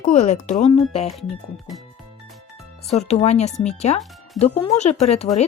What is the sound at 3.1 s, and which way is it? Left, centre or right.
Speech, centre.